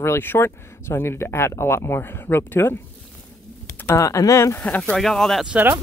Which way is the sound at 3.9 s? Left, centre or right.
Left.